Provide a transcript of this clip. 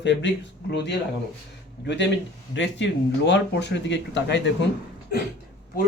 Fabric glue দিয়ে লাগানো। যদি আমি ড্রেসটির লোয়ার পোর্শনের দিকে একটু তাকাই, দেখুন পুরো।